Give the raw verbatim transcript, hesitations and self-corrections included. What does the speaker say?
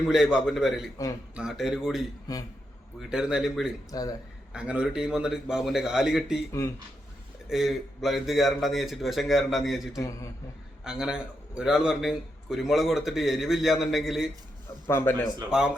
വിളിയായി ബാബുവിന്റെ പേരിൽ. ഉം. നാട്ടുകാർ കൂടി, ഉം. വീട്ടുകാർ നിലയും വിളി. അതെ. അങ്ങനെ ഒരു ടീം വന്നിട്ട് ബാബുവിന്റെ കാല് കെട്ടി, ഉം. ഏ, ബ്ല- ഇത് കയറണ്ടെന്ന് വിചാരിച്ചിട്ട്, വിഷം കയറണ്ടെന്ന് വിചാരിച്ചിട്ട്. ഉം, ഉം, ഉം. അങ്ങനെ ഒരാൾ പറഞ്ഞ് കുരുമുളക് കൊടുത്തിട്ട് എരിവില്ലാന്നുണ്ടെങ്കിൽ പാമ്പന്നെ. പാമ്പ്.